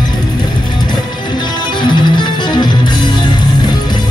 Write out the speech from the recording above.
(no speech)